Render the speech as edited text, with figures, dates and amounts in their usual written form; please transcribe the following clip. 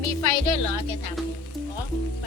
มีไฟด้วยเหรอแกถามอ๋อ